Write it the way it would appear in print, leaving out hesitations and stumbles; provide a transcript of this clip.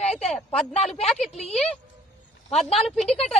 అయితే 14 ప్యాకెట్లు ఇయ్యి, 14 పిండి కట్ట.